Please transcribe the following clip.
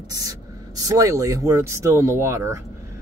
Slightly, where it's still in the water.